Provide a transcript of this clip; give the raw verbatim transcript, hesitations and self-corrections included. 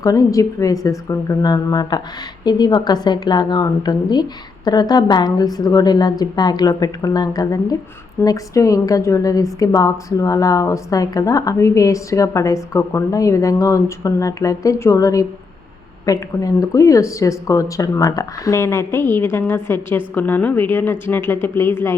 కొని జిప్ వేసేసుకుంటున్నాను అనమాట. ఇది ఒక సెట్ లాగా ఉంటుంది. తర్వాత బ్యాంగిల్స్ కూడా ఇలా జిప్ బ్యాగ్లో పెట్టుకున్నాం కదండి. నెక్స్ట్ ఇంకా జ్యువెలరీస్కి బాక్సులు అలా వస్తాయి కదా, అవి వేస్ట్గా పడేసుకోకుండా ఈ విధంగా ఉంచుకున్నట్లయితే జ్యువెలరీ పెట్టుకునేందుకు యూస్ చేసుకోవచ్చు అనమాట. నేనైతే ఈ విధంగా సెట్ చేసుకున్నాను. వీడియో నచ్చినట్లయితే ప్లీజ్ లైక్.